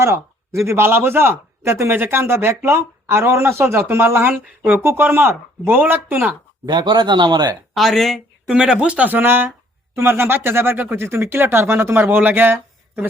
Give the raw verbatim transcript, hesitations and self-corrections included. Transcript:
যদি বালা বোঝো তা তুমি যে কান্দা ব্যাগ লও আর অরুণাচল যাও, তোমার লাহান ওই কুকর্মর বউ লাগতো না। বিয়া করাই না আমারে। আরে তুমি এটা বুঝতাছো না, তোমার না বাচ্চা যাবার করছি, তুমি কিলো টার পানো তোমার বউ লাগে। তুমি।